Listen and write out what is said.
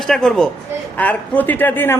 চেষ্টা করব। আর প্রতিটা দিন।